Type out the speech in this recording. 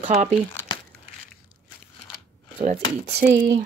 Copy. So that's E.T.